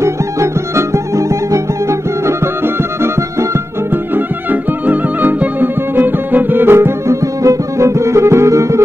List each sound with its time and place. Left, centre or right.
0.0 s music: right
3.9 s music: right
7.2 s music: right